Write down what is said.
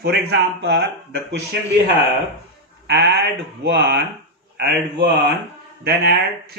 For example, the question we have, add 1, add 1, then add